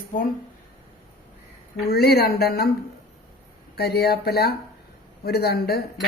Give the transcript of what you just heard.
Spoon ഉള്ളി 2 എണ്ണം, കരിയാപ്പില ഒരു തണ്ട്.